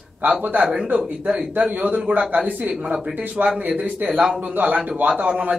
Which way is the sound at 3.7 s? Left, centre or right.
Right.